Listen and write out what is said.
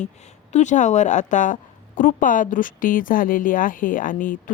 तुझ्यावर आता कृपा दृष्टी झालेली आहे आणि.